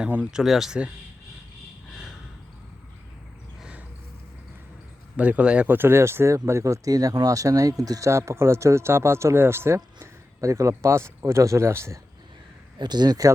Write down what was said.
এখন চলে আসছে। বাড়িকলা 1ও চলে আসছে, বাড়িকলা 3 এখনও আসে নাই, কিন্তু চাপা চলে আসছে, বাড়িকলা 5 ওইটাও চলে আসছে। একটা জিনিস খেয়াল।